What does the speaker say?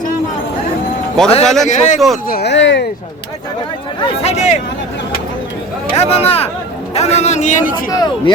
কত চাইলেন? 70। হ্যাঁ মামা, হ্যাঁ মামা, নিয়ে নিচ্ছি।